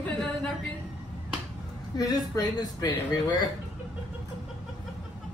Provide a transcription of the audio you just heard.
Another napkin. You're just spraying the spit everywhere.